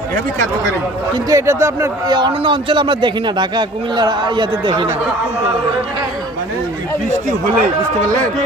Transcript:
Heavy কার্যকারী। কিন্তু এটা তো আপনার অন্যান্য অঞ্চলে আমরা দেখি না, ঢাকা কুমিল্লার ইয়াতে দেখি না। মানে বৃষ্টি হলেই, বুঝতে পারলেন?